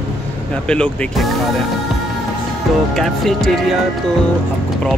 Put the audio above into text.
यहाँ पे लोग देखिए खा रहे हैं। तो कैफेटेरिया तो आपको।